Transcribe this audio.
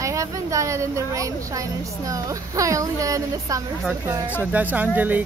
I haven't done it in the rain, shine, or snow. I only did it in the summer so far. So that's Angelika.